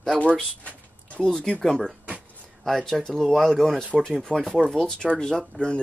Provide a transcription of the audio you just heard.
That works cool as a cucumber. I checked a little while ago and it's 14.4 volts, charges up during the